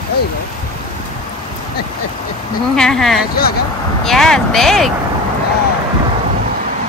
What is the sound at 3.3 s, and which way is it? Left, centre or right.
Speech, left.